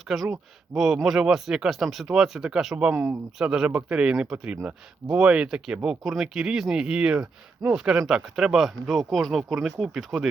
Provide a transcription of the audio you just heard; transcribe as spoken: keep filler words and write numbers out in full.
Скажу, бо може у вас якась там ситуація така, що вам ця даже бактерія і не потрібна. Буває і таке, бо курники різні і, ну, скажімо так, треба до кожного курнику підходити.